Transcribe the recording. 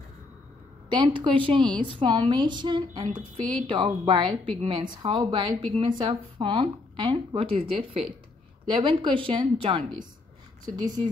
10th question is formation and the fate of bile pigments. How bile pigments are formed and what is their fate. 11th question, jaundice. So this is